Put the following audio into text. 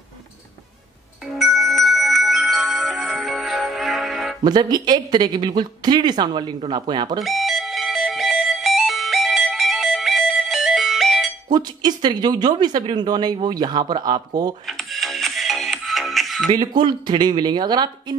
मतलब कि एक तरह की बिल्कुल 3D sound वाली रिंगटोन आपको यहाँ पर कुछ इस तरह की जो भी सभी रिंगटोन है वो यहाँ पर आपको बिल्कुल 3D मिलेंगे। अगर आप इन